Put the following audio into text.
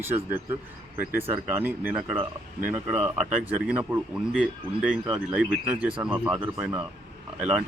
Death పెట్టేశారు. కానీ నేను అక్కడ అటాక్ జరిగినప్పుడు ఉండే ఇంకా అది లైవ్ విట్నెస్ చేశాను. మా ఫాదర్ పైన ఎలాంటి.